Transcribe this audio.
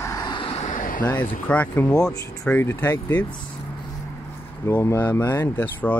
That is a cracking watch, True Detectives. Lawnmower Man, Death.